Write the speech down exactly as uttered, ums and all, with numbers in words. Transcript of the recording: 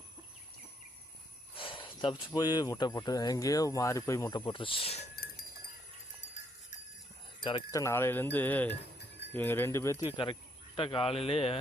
தப்பிச்சு போய் முட்டை போட்டு எங்கேயோ மாறி போய் முட்டை போட்டுருச்சு. கரெக்டாக நாளையிலேருந்து இவங்க ரெண்டு பேர்த்தையும் கரெக்டாக காலையிலே.